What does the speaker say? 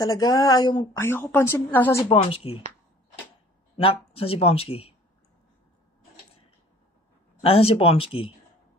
Talaga, ayaw ko pansin. Nasaan si Pomsky? Nak, saan si Pomsky? Nasaan si Pomsky?